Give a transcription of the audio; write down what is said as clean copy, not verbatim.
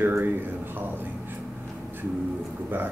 Sherry and Holly to go back.